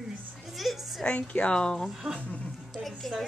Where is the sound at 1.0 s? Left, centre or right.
Left.